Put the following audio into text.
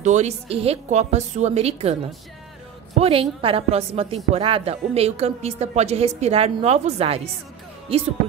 E Recopa Sul-Americana. Porém, para a próxima temporada, o meio-campista pode respirar novos ares. Isso.